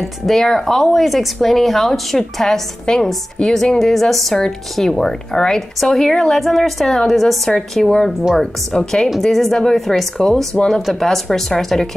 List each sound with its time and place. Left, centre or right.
0.0 s a woman's voice: centre
8.1 s speech: centre
8.7 s a woman's voice: centre
9.2 s a woman's voice: centre